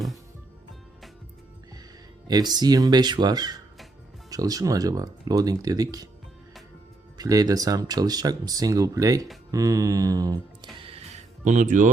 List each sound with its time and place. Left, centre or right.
2.2 s speech: centre
7.2 s speech: centre
9.5 s mantra: centre
10.8 s music: right